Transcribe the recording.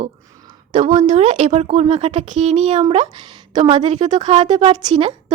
তো বন্ধুরা, এবার কুলমাখাটা খেয়ে নিয়ে আমরা, তোমাদেরকে তো খাওয়াতে পারছি না।